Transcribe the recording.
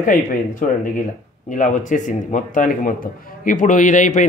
అయిపోయింది చూడండి, ఇలా ఇలా వచ్చేసింది మొత్తానికి మొత్తం. ఇప్పుడు ఇది అయిపోయింది.